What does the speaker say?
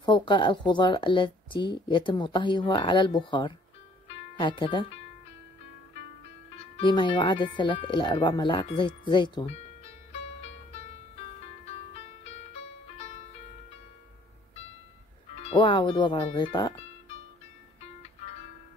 فوق الخضار التي يتم طهيها على البخار هكذا، بما يعادل 3 إلى 4 ملاعق زيت زيتون. وأعاود وضع الغطاء.